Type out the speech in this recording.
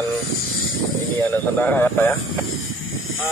Ini ada Nusantara ya Pak ya.